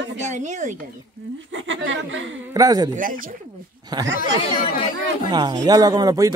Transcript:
Gracias, tío. Ah, ya lo hago con los pollitos.